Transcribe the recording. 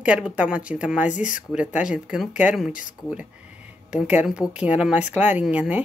Quero botar uma tinta mais escura, tá, gente? Porque eu não quero muito escura. Então, eu quero um pouquinho ela mais clarinha, né?